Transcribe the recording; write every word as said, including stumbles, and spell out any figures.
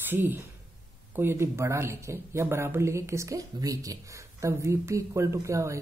सी को यदि बड़ा लिखे या बराबर लिखे किसके, वी के, तब V P equal to क्या।